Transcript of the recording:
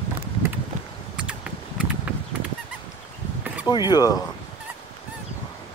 哎呀！